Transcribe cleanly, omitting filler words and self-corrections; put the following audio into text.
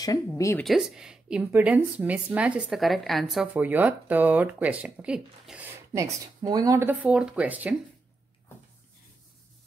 B, which is impedance mismatch, is the correct answer for your third question. Okay. Next, moving on to the fourth question.